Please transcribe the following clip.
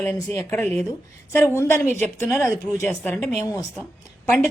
అనేసి ఎక్కడ లేదు. సరే ఉందని మీరు చెప్తున్నారు, అది ప్రూవ్ చేస్తారంటే మేము వస్తాం. పండిత.